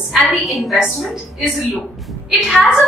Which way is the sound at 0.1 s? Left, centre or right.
Centre.